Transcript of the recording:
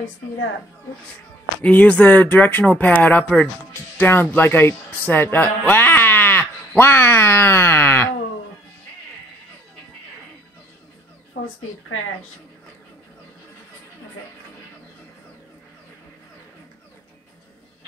Speed up. Oops. You use the directional pad up or down, like I said. Wah! Wah! Oh. Full speed crash. Okay.